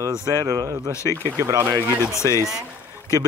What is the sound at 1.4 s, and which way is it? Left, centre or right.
Speech, right.